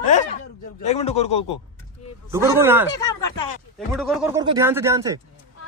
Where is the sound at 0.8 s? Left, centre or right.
Centre.